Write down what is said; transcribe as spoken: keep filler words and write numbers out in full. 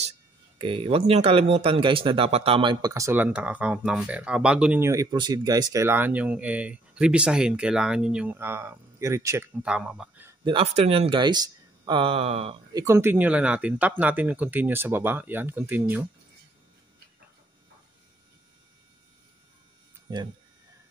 Okay, huwag niyong kalimutan guys na dapat tama yung pagkasulat ng account number. Uh, bago niyo i-proceed guys, kailangan niyong eh, rebisahin, kailangan niyo uh, i-recheck kung tama ba. Then after nyan guys, uh, i-continue lang natin. Tap natin yung continue sa baba. Yan, continue. Yan.